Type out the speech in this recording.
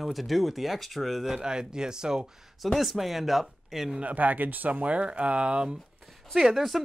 Know what to do with the extra that I, yeah, so this may end up in a package somewhere. So yeah, there's some